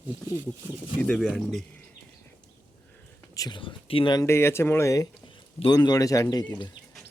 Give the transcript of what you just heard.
तिथं बी अंडे. चलो, तीन अंडे याच्यामुळे, दोन जोड्याचे अंडे आहे तिथे.